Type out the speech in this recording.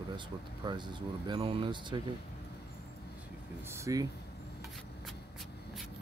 That's what the prices would have been on this ticket. As you can see.